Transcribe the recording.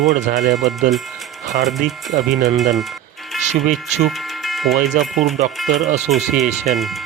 निवड झाल्याबद्दल हार्दिक अभिनंदन. शुभेच्छुक, वैजापूर डॉक्टर असोसिएशन.